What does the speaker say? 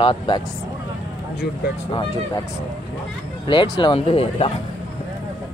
Cloth bags. Jute bags. Jute bags. பிளேட்ஸில் வந்து.